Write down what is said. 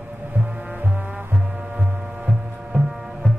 (no speech)